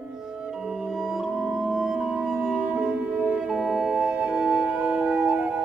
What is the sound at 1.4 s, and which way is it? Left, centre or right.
Music, centre.